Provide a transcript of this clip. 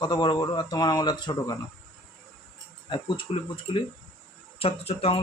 কত বড় বড়, আর তোমার আঙুল এত ছোটো কেন? আর পুচকুলি পুচকুলি ছোট্ট ছোট্ট আঙুল।